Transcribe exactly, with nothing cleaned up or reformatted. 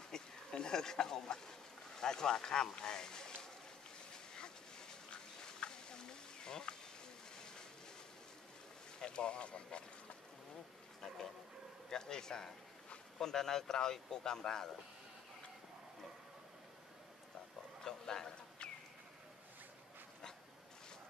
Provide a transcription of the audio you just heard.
នៅក្រោមតែស្វាខំហើយហេបកអត់បងបងណាគេចាក់អេសាคนដែលនៅក្រោយពូកាមេរ៉ាតាបកចុះដែរ។